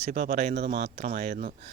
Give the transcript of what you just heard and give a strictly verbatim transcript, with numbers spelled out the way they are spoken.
Principal പറയുന്നത് മാത്രമായിരുന്നു.